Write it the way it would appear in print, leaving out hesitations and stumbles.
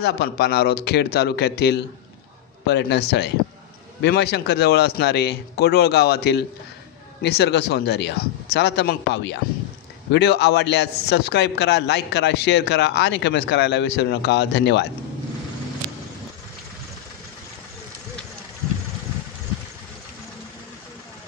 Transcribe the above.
आज आपण पाहणार आहोत खेड तालुक्यातील पर्यटन स्थळे, भीमाशंकरजवळ असणारे कोडोळ गावातील निसर्ग सौंदर्य. चला तर मग पाहूया. व्हिडिओ आवडल्यास सबस्क्राईब करा, लाईक करा, शेअर करा आणि कमेंट्स करायला विसरू नका. धन्यवाद.